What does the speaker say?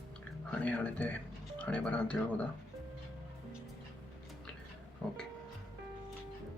ಹಣೆ ಅಳತೆ ಹಣೆ ಬರ ಅಂತ ಹೇಳ್ಬೋದಾ? ಓಕೆ.